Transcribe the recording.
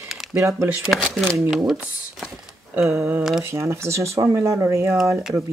بيرطبوا الشفاف، كلهم nudes. في عنا Physicians Formula، L'Oréal، Ruby.